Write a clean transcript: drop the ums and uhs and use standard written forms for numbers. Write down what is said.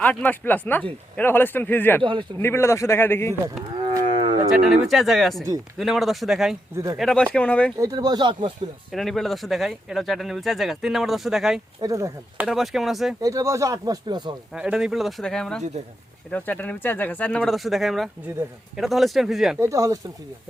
8 মাস plus না? জি। এটা Holstein Friesian. এটা Holstein। নিপিলটা দর্শক দেখায় দেখি। জি দেখেন। চারটা নিপিল চার জায়গায় আছে। জি। দুই নম্বরটা দর্শক দেখাই। জি দেখেন। এটা বয়স কেমন হবে? এটার বয়স 8 মাস প্লাস। এটা নিপিলটা দর্শক দেখাই। এটা চারটা নিপিল চার জায়গায়। তিন নম্বর দর্শক দেখাই। এটা দেখেন। এটার বয়স কেমন আছে? এটার বয়স 8 মাস প্লাস হবে। হ্যাঁ, এটা নিপিলটা দর্শক দেখাই আমরা। জি দেখেন। এটা চারটা নিপিল চার জায়গায়। চার নম্বরটা দর্শক দেখাই আমরা। জি দেখেন। এটা তো হলস্টাইন ফ্রিজিয়ান। এটা হলস্টাইন ফ্রিজিয়ান।